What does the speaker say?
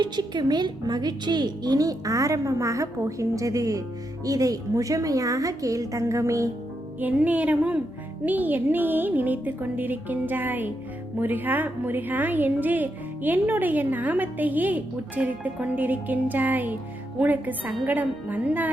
மகிழ்ச்சிக்கு மேல் மகிழ்ச்சி இனி ஆரம்பமாக போகின்றது. இதை முழுமையாக கேள் தங்கமே. எந்நேரமும் நீ என்னையே நினைத்து கொண்டிருக்கின்றாய். முருகா முருகா என்று என்னுடைய நாமத்தையே உச்சரித்து கொண்டிருக்கின்றாய். உனக்கு சங்கடம் வந்தால்.